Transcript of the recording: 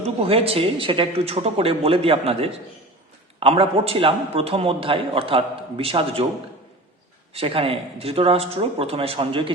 যতটুকু হয়েছে সেটা একটু ছোট করে বলে দিই আপনাদের। আমরা পড়ছিলাম প্রথম অধ্যায় অর্থাৎ বিষাদ যোগ। সেখানে ধৃতরাষ্ট্র প্রথমে সঞ্জয়কে